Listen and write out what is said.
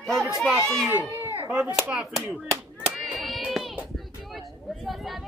Perfect spot for you. Perfect spot for you.